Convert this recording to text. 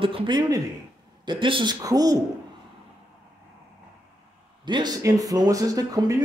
The community. That this is cool. This influences the community.